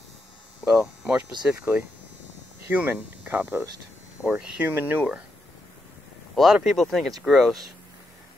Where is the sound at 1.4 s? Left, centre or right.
Centre.